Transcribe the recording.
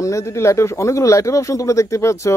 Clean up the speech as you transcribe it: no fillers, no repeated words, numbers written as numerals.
সামনে দুটি লাইটের, অনেকগুলো লাইটের অপশন তোমরা দেখতে পাচ্ছ।